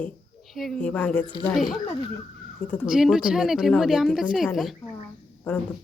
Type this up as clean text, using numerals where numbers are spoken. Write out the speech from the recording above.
हे वांग्याचं झाड आहे. इथं थोडी कोथिंबीर झेंडू छान आहे, ते मध्ये पण लावली, ती पण छान आंब्याचं आहे का? आहे, परंतु.